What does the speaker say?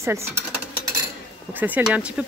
Celle-ci. Donc celle-ci, elle est un petit peu